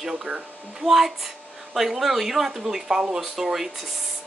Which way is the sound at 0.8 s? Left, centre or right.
Centre.